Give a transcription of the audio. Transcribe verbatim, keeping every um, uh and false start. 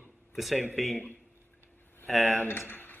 The same thing. And